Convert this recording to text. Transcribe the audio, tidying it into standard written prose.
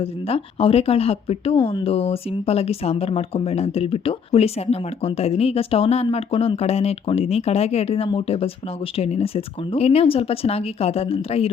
ಇರೋದ್ರಿಂದ ಅವರೆಕಾಳು ಹಾಕ್ಬಿಟ್ಟು ಒಂದು ಸಿಂಪಲ್ ಆಗಿ ಸಾಂಬಾರ್ ಮಾಡ್ಕೊಂಬೇಡ ಅಂತ ಹೇಳ್ಬಿಟ್ಟು ಹುಳಿ ಸಾರನ್ನ ಮಾಡ್ಕೊತಾ ಇದ್ದೀನಿ. ಈಗ ಸ್ಟವ್ನ ಆನ್ ಮಾಡ್ಕೊಂಡು ಒಂದು ಕಡಾಯಿನ ಇಟ್ಕೊಂಡಿದ್ದೀನಿ. ಕಡಾಯಿಗೆ 2ರಿಂದ 3 ಟೇಬಲ್ ಸ್ಪೂನ್ ಆಗುಷ್ಟು ಎಣ್ಣೆನ ಸೇರಿಸ್ಕೊಂಡು ಎಣ್ಣೆ ಒಂದು ಸ್ವಲ್ಪ ಚೆನ್ನಾಗಿ ಕಾದಾದ ನಂತರ.